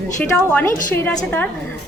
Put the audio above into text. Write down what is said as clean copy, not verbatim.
সেটাও অনেক শেড আছে তার।